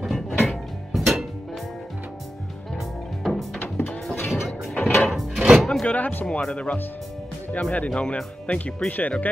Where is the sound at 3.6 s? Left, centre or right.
Left.